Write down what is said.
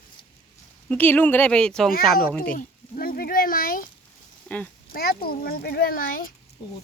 เมื่อกี้ลุงก็ได้ไปสองสามดอกมันติ มันไปด้วยไหม อ่ะ แม่เอาตูดมันไปด้วยไหม